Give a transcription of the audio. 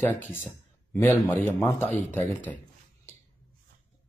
Taankiisa meel mariya maanta ayay taagan tahay.